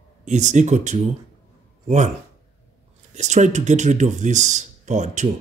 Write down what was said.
is equal to 1. Let's try to get rid of this power 2.